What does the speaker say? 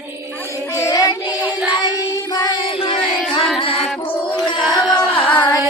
बेटी लाई मैं घन फूलवा।